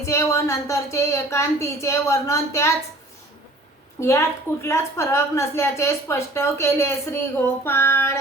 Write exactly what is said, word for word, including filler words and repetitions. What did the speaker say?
व नंतरचे एकांतीचे वर्णन त्याच यात कुठलाच फरक नसल्याचे स्पष्ट केले. श्री गोपाळ.